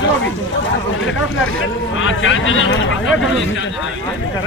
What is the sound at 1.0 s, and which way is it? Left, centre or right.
Speech, left.